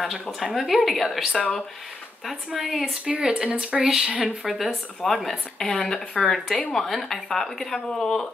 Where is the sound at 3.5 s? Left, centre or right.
Centre.